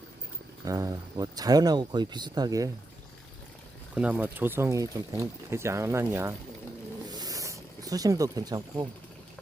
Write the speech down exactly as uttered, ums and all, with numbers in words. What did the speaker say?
아, 뭐 자연하고 거의 비슷하게 그나마 조성이 좀 된- 되지 않았냐. 수심도 괜찮고.